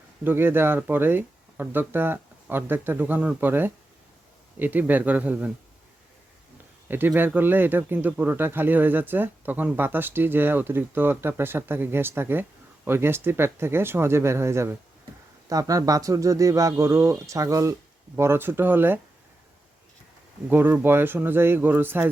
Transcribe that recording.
ঢুকিয়ে দেওয়ার পরেই অর্ধেকটা ঢুকানোর পরে এটি বের করে ফেলবেন। এটি বের করলে এটা কিন্তু পুরোটা খালি হয়ে যাচ্ছে। তখন বাতাসটি যে অতিরিক্ত একটা প্রেশার থাকে, গ্যাস থাকে, ওই গ্যাসটি পেট থেকে সহজে বের হয়ে যাবে। তো আপনার বাছুর যদি বা গরু ছাগল বড় ছোটো হলে গরুর বয়স অনুযায়ী গরুর সাইজ।